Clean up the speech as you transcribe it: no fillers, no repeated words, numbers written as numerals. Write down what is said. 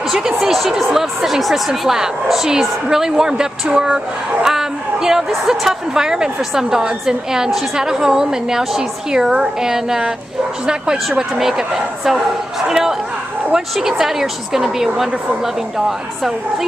As you can see, she just loves sitting in Kristen's lap. She's really warmed up to her. You know, this is a tough environment for some dogs, and she's had a home, and now she's here, and she's not quite sure what to make of it. So, you know, once she gets out of here, she's going to be a wonderful, loving dog. So please.